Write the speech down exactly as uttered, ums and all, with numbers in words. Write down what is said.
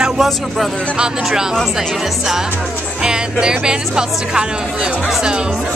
That was her brother. On the drums that you just saw. And their band is called Staccato and Blue. So.